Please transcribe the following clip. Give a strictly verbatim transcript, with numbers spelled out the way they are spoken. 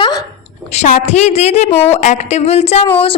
সাথেই দিয়ে দেব এক টেবিল চামচ।